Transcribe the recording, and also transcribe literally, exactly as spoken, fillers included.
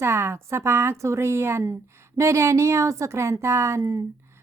จากสปาร์คทุเรียน โดยแดเนียล สแครนตัน